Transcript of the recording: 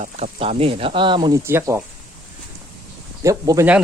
ครับ ตามนี้นะ หม่องนี้เจียกออก เดี๋ยวบ่เป็นหยัง